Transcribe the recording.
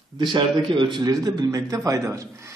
Dışarıdaki ölçüleri de bilmekte fayda var.